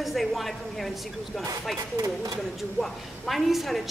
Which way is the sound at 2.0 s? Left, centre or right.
Right.